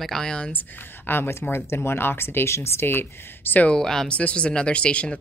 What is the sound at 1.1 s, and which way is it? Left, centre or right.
Speech, left.